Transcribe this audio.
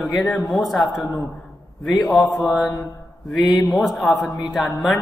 Together most afternoon. We most often meet on Monday.